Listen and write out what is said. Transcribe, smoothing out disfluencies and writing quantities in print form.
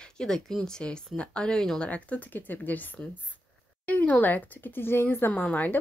Ya da gün içerisinde ara öğün olarak da tüketebilirsiniz. Öğün olarak tüketeceğiniz zamanlarda